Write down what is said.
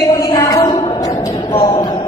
Pangitaon. Oh.